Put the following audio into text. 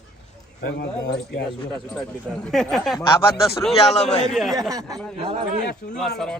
આ બાદ 10 રૂપિયા આલો ભાઈ.